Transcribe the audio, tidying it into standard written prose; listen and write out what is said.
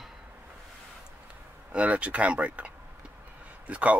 An electric handbrake. This car